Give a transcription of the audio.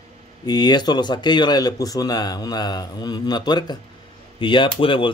Y esto lo saqué y ahora le puse una tuerca. Y ya pude voltear.